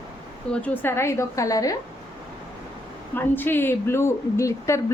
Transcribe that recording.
ఇగో చూసారా, ఇదొక కలర్, మంచి బ్లూ, గ్లిట్టర్.